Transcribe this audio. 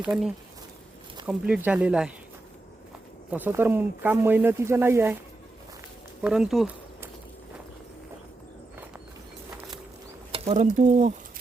ठिकाणी कंप्लीट झालेलं आहे. तसं तर काम मेहनतीचं नाही आहे, परंतु.